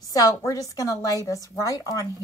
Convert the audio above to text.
So we're just going to lay this right on